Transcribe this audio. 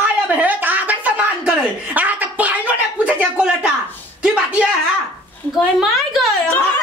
आयब हे त आदर सम्मान करे, आ त पाइनो ने पूछे छै कोलटा की बात ये है। गए my गए।